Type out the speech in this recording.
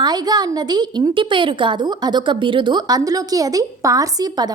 ఆయిగా అన్నది ఇంటి పేరు కాదు, అదొక బిరుదు. అందులోకి అది పార్సీ పదం.